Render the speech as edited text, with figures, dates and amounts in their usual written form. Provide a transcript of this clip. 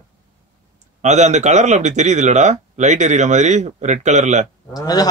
அது அந்த கலர்ல அப்படி தெரியுது இல்லடா, லைட் எரியற மாதிரி ரெட் கலர்ல. அது.